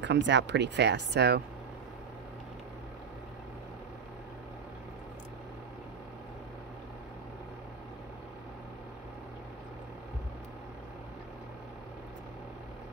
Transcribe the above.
Comes out pretty fast, so.